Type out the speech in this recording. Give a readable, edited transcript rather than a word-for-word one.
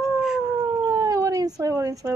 صغيورين صغيورين صغيورين.